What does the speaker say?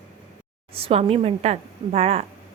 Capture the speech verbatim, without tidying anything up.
स्वामी म्हणतात, बाळा.